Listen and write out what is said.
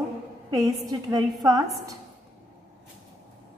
Paste it very fast.